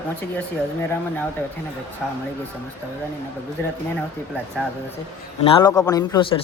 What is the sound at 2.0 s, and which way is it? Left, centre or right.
Speech, centre.